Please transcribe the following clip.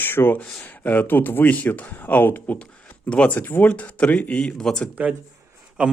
Що тут вихід, output 20 вольт, 3,25.